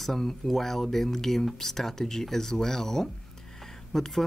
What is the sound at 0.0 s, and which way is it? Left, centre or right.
Speech, centre.